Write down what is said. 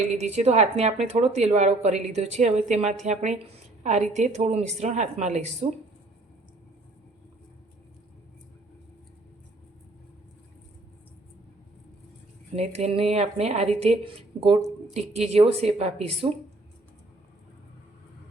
લીધી છે. તો હાથને આપણે થોડો તેલવાળો કરી લીધો છે. હવે તેમાંથી આપણે આ રીતે થોડું મિશ્રણ હાથમાં લઈશું. અને તેને આપણે આ રીતે ગોળ ટિક્કી જેવો શેપ આપીશું.